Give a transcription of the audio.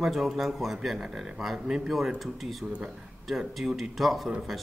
မှကျွန်တော်လှမ်းခေါ်ရင်ပြက်လာတတ်တယ်။ဘာမင်းပြောတဲ့ duty ဆိုတဲ့ဘက် dot dot ဆိုတဲ့ function။